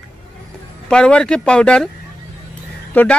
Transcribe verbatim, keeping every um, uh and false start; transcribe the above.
परवर के पाउडर। तो।